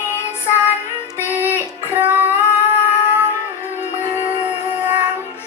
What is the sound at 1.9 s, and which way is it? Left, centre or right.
Child singing, right.